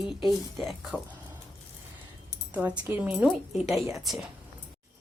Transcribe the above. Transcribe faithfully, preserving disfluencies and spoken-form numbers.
এই দেখো, তো আজকের মেনু এটাই আছে।